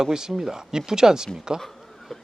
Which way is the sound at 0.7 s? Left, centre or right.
Right.